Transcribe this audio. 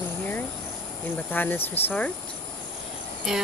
Here in Batanes Resort.